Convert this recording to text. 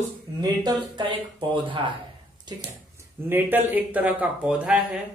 Natal का एक पौधा है, ठीक है, नेटल एक तरह का पौधा है।